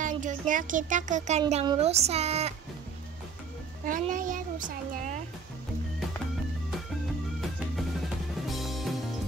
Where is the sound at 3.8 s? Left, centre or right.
Right.